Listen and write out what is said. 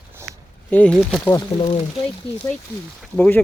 हे हे पटवा असलेलं होय. होय की, होय की. बघू.